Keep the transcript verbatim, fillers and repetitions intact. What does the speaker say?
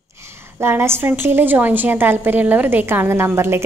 Learners ഫ്രണ്ട്ലിയിൽ join ചെയ്യാൻ താല്പര്യമുള്ളവർ ഇതേ കാണുന്ന നമ്പറിലേക്ക്.